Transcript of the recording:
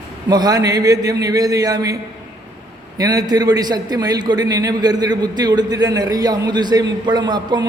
மகா நைவேத்தியம் நிவேதயாமி. என திருவடி சக்தி மயில் கொடி நினைவு கருதிட்டு புத்தி கொடுத்துட்டு நிறைய அமுதுசை முப்பழம் அப்பம்.